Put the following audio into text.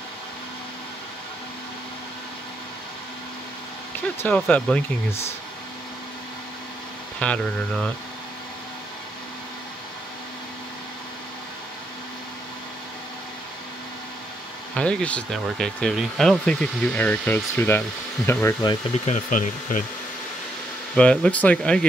Can't tell if that blinking is pattern or not. I think it's just network activity. I don't think it can do error codes through that network light. That'd be kind of funny if it could. But it looks like I